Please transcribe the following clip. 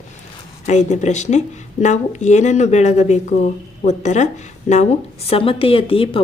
ಐದನೇ ಪ್ರಶ್ನೆ, ನಾವು ಏನನ್ನು ಬೆಳಗಬೇಕು? ಉತ್ತರ, ನಾವು ಸಮತೆಯ ದೀಪ.